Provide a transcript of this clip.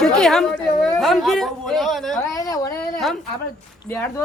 क्योंकि हम फिर હવે એને આપણે બેહાડ દો.